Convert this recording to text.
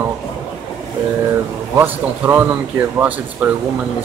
Βάσει των χρόνων και βάσει της προηγούμενης.